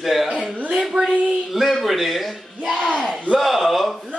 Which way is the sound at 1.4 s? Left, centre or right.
Centre.